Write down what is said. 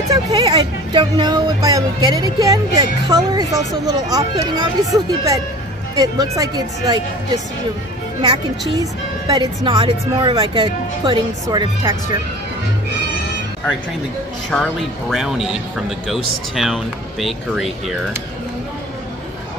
It's okay. I don't know if I would get it again. The color is also a little off-putting, obviously, but it looks like it's like just mac and cheese, but it's not. It's more like a pudding sort of texture. All right, trying the Charlie Brownie from the Ghost Town Bakery here.